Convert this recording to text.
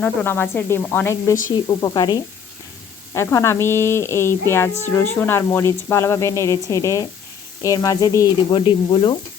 Tuna মাছের ডিম অনেক বেশি উপকারী। এখন আমি এই পেঁয়াজ, রসুন আর মরিচ ভালোভাবে নেড়ে ছেড়ে এর মাঝে দিয়ে দিব ডিমগুলো।